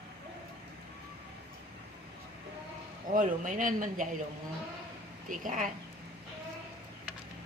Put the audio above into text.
โอ้หรือไม่นั่นมันใหญ่หลง ตีค่าย